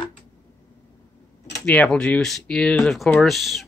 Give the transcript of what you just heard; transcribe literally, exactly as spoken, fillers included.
The apple juice is, of course,